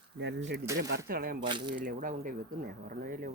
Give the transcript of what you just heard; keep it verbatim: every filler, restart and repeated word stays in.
ഇതിനെ പറിച്ച് കളയാൻ പോകാൻ എവിടെ കൊണ്ടേ വെക്കുന്നേ? ഒരെണ്ണം.